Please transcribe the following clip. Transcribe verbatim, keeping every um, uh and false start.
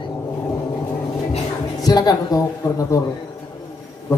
Silakan untuk koordinator.